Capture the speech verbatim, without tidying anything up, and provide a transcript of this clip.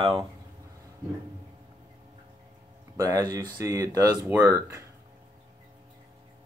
But as you see, it does work.